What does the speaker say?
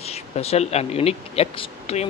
Special and unique extreme.